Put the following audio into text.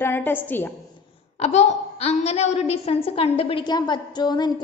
Test ചെയ്യുക. അപ്പോൾ അങ്ങനെ ഒരു ഡിഫറൻസ് കണ്ടുപിടിക്കാൻ പറ്റുമോ എന്ന് എനിക്ക്.